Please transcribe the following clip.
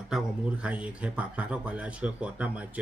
တၢ်ဂီၤမူတခါအံၤ ကဟဲပာ်ဖျါထီၣ်ပှၤလၢအဆှၢဃီၤတၢ်မၤစ